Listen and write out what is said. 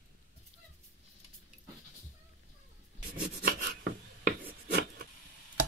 (no speech)